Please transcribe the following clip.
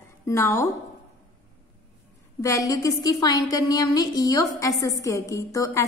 Now value किसकी find करनी है हमने, E of S square की। तो।